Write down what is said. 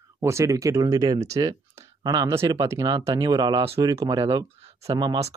ஒரு side wicket விழுந்துகிட்டே இருந்துச்சு. ஆனால் அந்த சைடு பார்த்தீங்கன்னா தனி ஒரு ஆளாக சூரியகுமார் யாதவ் செம்ம மாஸ்.